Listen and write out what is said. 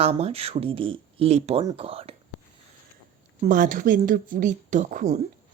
আমার শরীরে লেপন কর। মাধবেন্দ্র পুরীর তখন